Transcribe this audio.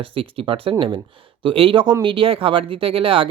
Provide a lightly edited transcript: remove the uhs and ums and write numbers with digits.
60% নেবেন। তো এই রকম মিডিয়ায় খাবার দিতে গেলে আগে।